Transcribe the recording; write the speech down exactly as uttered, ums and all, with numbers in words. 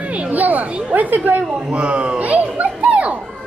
Yellow. Where's the gray one? Whoa. Wait, what the?